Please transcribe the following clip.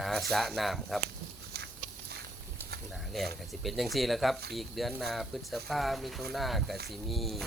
สระน้ำครับ หน้าแล้งก็สิเป็นจังซี่แหละครับ อีกเดือนหน้าพฤษภามิถุนาก็สิมี